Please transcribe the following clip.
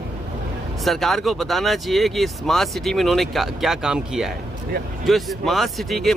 सरकार को बताना चाहिए कि स्मार्ट सिटी में उन्होंने क्या काम किया है। जो स्मार्ट सिटी के।